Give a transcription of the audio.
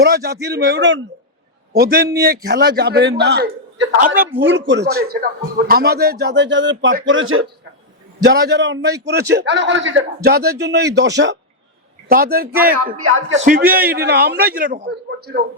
ওরা জাতির মেরুদণ্ড, ওদের নিয়ে খেলা যাবে না। আমরা ভুল করেছি, আমাদের যাদের যাদের পাপ করেছে, যারা যারা অন্যায় করেছে, যাদের জন্য এই দশা, তাদেরকে সিবিআই ইডি না, আমরাই জেলে ঢোকাবো।